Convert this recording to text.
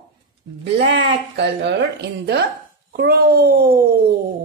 Black color in the crow.